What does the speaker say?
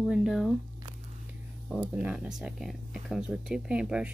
Window. I'll open that in a second. It comes with two paintbrushes.